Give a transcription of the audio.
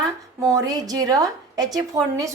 मोहरी, जिरं याची फोडणी.